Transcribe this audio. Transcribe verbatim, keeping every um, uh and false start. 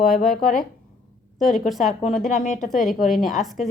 ভয় ভয় করে তৈরি করছি, আর কোনোদিন আমি এটা তৈরি করিনি। আজকে।